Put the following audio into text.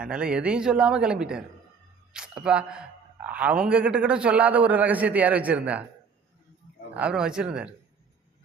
அதனால எதையும் சொல்லாமல் கிளம்பிட்டார். அப்போ அவங்க கிட்ட கூட சொல்லாத ஒரு ரகசியத்தை யார் வச்சிருந்தா? அவரும் வச்சிருந்தார்.